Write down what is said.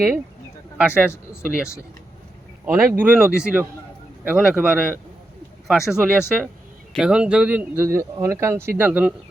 পাশে চলে আসছে। অনেক দূরে নদী ছিল, এখন একেবারে পাশে চলে আসে। এখন যদি যদি অনেকখান সিদ্ধান্ত।